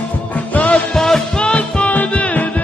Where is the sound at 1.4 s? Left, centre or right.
Left.